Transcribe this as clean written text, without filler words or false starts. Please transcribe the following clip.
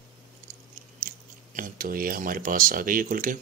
तो ये हमारे पास आ गई है खुल के।